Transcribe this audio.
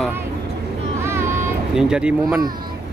Ini jadi momen.